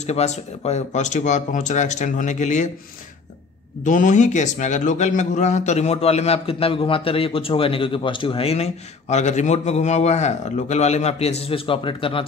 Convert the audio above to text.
के पास positive power पहुंच रहा है एक्सटेंड होने के लिए। दोनों ही केस में अगर लोकल में घुमा है तो रिमोट वाले में आप कितना भी घुमाते रहिए कुछ होगा नहीं, क्योंकि पॉजिटिव है ही नहीं। और अगर रिमोट में घुमा हुआ है और लोकल वाले में आप TLC switch को ऑपरेट करना।